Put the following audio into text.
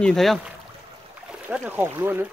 Nhìn thấy không? Rất là khổ luôn đấy.